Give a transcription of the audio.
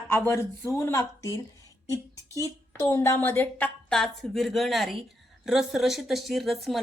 आवर्जून मागतील इतकी तोंडामध्ये टाकताच विरघळणारी रसरशीत अशी रसमलाई.